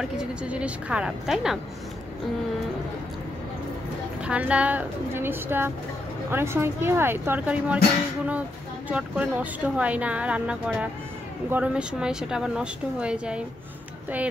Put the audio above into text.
কিছু কিছু জিনিস খারাপ, তাই না? ঠান্ডা জিনিসটা অনেক সময় কী হয়, তরকারি মরকারিগুলো চট করে নষ্ট হয় না রান্না করা, গরমের সময় সেটা আবার নষ্ট হয়ে যায়। তো।